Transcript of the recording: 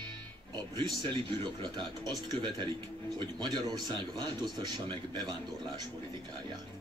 A brüsszeli bürokraták azt követelik, hogy Magyarország változtassa meg bevándorlás politikáját.